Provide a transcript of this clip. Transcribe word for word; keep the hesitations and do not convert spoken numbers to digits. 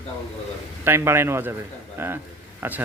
Double করা যাবে। Time বাড়ায় নেওয়া যাবে। হ্যাঁ, আচ্ছা।